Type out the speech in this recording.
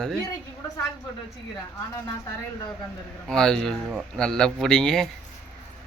கீரைக்கு கூட சாக்கு போட்டு வச்சுக்கிறேன். ஆனா நான் தரையில தான் உட்காந்துருக்கிறேன். ஐயோ, நல்லா பிடிங்க.